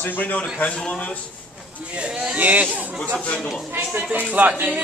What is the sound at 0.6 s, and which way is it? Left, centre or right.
Speech, left.